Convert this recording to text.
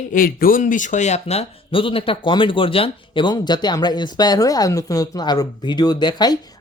এই ড্রোন বিষয়ে আপনার নতুন একটা কমেন্ট করে যান এবং যাতে আমরা ইন্সপায়ার হয়ে আর নতুন নতুন আরও ভিডিও দেখাই।